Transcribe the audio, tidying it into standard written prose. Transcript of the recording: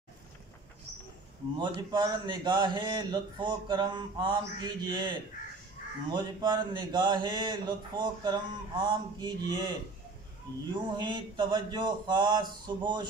मुझ पर निगाहे लुत्फ़ो करम आम कीजिए, मुझ पर निगाहे लुत्फ़ो करम आम कीजिए, यूं ही तवज्जो ख़ास सुबह।